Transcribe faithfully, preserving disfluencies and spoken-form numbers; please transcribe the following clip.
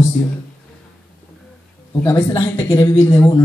Porque a veces la gente quiere vivir de uno.